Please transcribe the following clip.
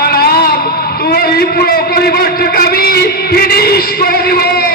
রাম, তুই এই পুরো পরিবারটাকে আমি ফিনিশ করে দিব।